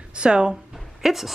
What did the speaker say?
So it's